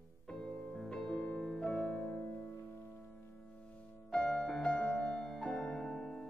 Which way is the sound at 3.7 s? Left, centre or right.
Centre.